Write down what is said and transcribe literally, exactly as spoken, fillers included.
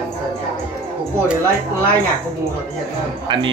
โกโก้เนี่ยไล่ไล่หยากกว่าหมูครับเฮ็ด อันนี้